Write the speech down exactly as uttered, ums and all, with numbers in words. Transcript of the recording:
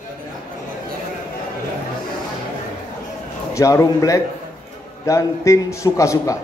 Djarum Black dan tim Suka-Suka.